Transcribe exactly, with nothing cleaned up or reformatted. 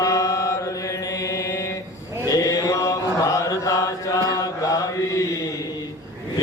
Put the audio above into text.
लेणे एवं भारताच्या गावी.